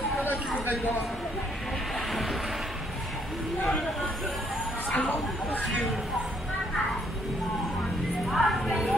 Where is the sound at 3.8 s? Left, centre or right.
Centre.